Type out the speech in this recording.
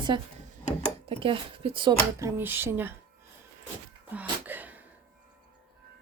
Це таке підсобне приміщення. Так.